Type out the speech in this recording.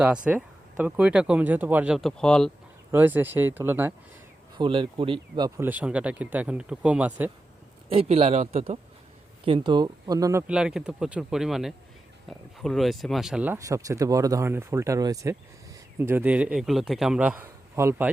আছে, তবে কুড়িটা কম, যেহেতু পর্যাপ্ত ফল রয়েছে সেই তুলনায় ফুলের কুড়ি বা ফুলের সংখ্যাটা কিন্তু এখন একটু কম আছে এই পিলারে অন্তত। কিন্তু অন্যান্য পিলারে কিন্তু প্রচুর পরিমাণে ফুল রয়েছে মাশাআল্লাহ। সবচেয়ে বড় ধরনের ফুলটা রয়েছে, যদি এগুলো থেকে আমরা ফল পাই।